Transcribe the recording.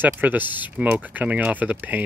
Except for the smoke coming off of the paint.